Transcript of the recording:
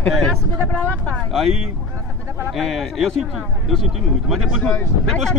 Na subida pra La Paz. Aí eu senti muito, mas depois.